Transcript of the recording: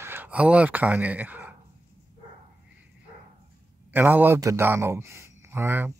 I love Kanye. And I love the Donald, right?